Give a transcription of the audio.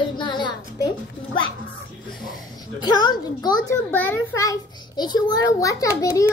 Not a big wax. Come go to Butterflies if you want to watch a video.